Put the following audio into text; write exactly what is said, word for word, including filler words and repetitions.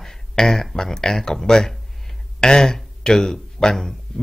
A bằng A cộng B, A trừ bằng.